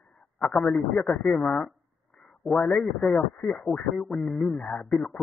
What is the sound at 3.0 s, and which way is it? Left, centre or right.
Speech, centre.